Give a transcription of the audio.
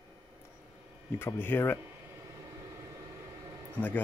You probably hear it. And they're going.